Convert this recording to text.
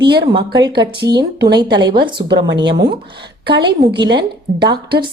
இந்தியர் மக்கள் கட்சியின் துணைத் தலைவர் சுப்பிரமணியமும் கலைமுகிலன், டாக்டர்.